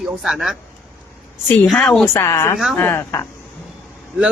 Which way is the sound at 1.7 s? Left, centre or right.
Centre.